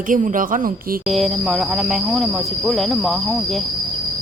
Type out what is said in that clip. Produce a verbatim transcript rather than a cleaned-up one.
Cái mùa đó có nồng kỳ nó mở là anh mày không nó mở chỉ bố lấy nó mở không vậy.